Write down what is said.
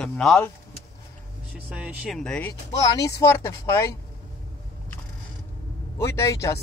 Semnal și să ieșim de aici. Bă, a nins foarte fain. Uite aici.